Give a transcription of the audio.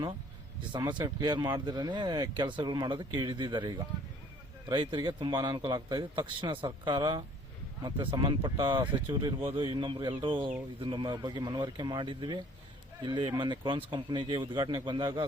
ಈ ಸಮಸ್ಯೆ ಕ್ಲಿಯರ್ ಮಾಡಿದ್ರೇ ಕೆಲಸಗಳು ಮಾಡೋದಕ್ಕೆ ಇಳಿದಿದ್ದಾರೆ. ಈಗ ರೈತರಿಗೆ ತುಂಬ ಅನಾನುಕೂಲ ಆಗ್ತಾ ಇದೆ. ತಕ್ಷಣ ಸರ್ಕಾರ ಮತ್ತು ಸಂಬಂಧಪಟ್ಟ ಸಚಿವರು ಇರ್ಬೋದು, ಇನ್ನೊಬ್ರು ಎಲ್ಲರೂ ಇದನ್ನ ಬಗ್ಗೆ ಮನವರಿಕೆ ಮಾಡಿದ್ವಿ. ಇಲ್ಲಿ ಮೊನ್ನೆ ಕ್ರೋನ್ಸ್ ಕಂಪ್ನಿಗೆ ಉದ್ಘಾಟನೆಗೆ ಬಂದಾಗ.